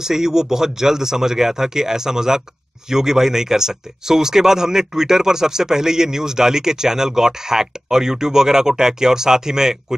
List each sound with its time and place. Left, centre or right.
0.0 s speech: centre